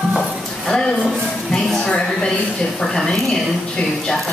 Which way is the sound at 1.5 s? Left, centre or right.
Centre.